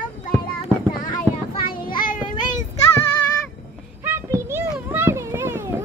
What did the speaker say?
बड़ा मजा आया फायरवर्क्स का। Happy new.